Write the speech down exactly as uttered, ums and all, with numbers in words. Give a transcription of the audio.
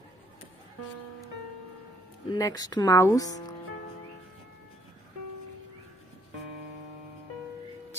Next mouse.